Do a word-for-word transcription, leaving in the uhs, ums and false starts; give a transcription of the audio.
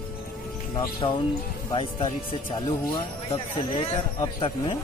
Lockdown बाईस तारीख से चालू हुआ, तब से लेकर अब तक में।